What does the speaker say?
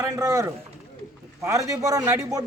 నారాయణరావు గారు పార్వతీపురం నడిబొడ్డు.